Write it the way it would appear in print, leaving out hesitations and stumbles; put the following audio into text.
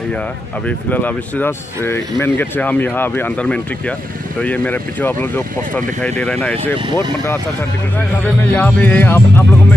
यहाँ अभी फिलहाल अभी सीधा मेन गेट से हम यहाँ अभी अंदर में एंट्री किया। तो ये मेरे पीछे आप लोग जो पोस्टर दिखाई दे रहा है ना, ऐसे बहुत मतलब अच्छा अच्छा दिख रहा है। अभी मैं यहाँ पे आप लोगों में।